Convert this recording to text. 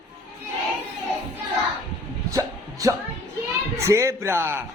Zebra.